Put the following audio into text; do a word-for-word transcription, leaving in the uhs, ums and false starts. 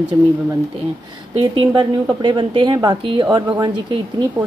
पंचमी में बनते हैं। तो ये तीन बार न्यू कपड़े बनते हैं। बाकी और भगवान जी के इतनी।